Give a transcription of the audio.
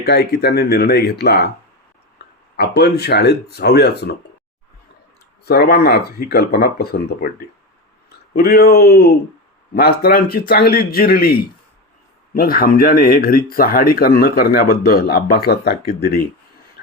एकाएकी त्याने निर्णय घेतला, आपण शाळेत जाऊयाच नको. सर्वांनाच ही कल्पना पसंत पडली. रिओ मास्तरांची चांगलीच जिरली. मग हमजाने घरी चहाडी न करण्याबद्दल अब्बासला ताकीद दिली.